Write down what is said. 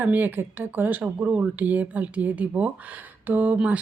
আমি এক একটা করে সবগুলো উল্টিয়ে পাল্টিয়ে দিব। তো।